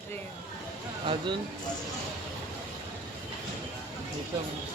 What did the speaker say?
अजून इथं.